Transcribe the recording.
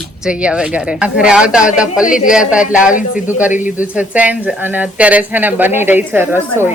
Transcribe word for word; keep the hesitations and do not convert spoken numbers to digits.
જઈએ હવે ઘરે. આ ઘરે આવતા આવતા પલ્લી જ ગયા હતા, એટલે આવીને સીધું કરી લીધું છે ચેન્જ અને અત્યારે છે ને બની રહી છે રસોઈ.